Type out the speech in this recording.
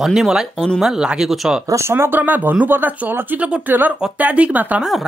भन्ने मलाई अनुमान लागेको छ। र समग्रमा भन्नुपर्दा चलचित्रको ट्रेलर अत्याधिक मात्रामा।